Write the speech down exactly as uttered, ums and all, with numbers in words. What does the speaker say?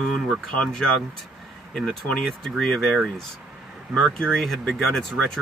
Moon were conjunct in the twentieth degree of Aries. Mercury had begun its retrograde.